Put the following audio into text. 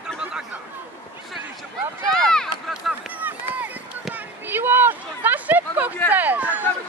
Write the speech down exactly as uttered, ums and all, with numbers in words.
Tam ma zagrać. Szerzej się Dobrze. Teraz wracamy. Miłosz, za szybko Panowie, chcesz! Wracamy.